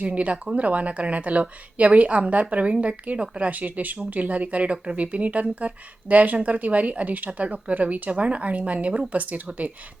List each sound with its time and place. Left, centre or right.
0.0 s speech: right